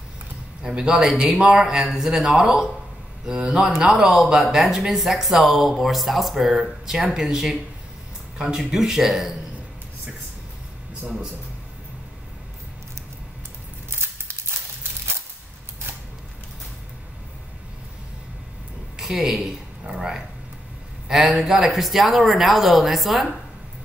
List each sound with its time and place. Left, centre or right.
0.6 s a man's voice: centre
8.5 s a man's voice: centre
13.8 s a sound: right
18.9 s a woman's voice: centre